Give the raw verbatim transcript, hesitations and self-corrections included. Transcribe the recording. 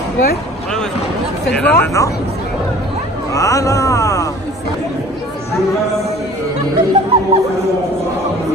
Ouais. Ouais, ouais. Et là Faites voir. Maintenant. Voilà.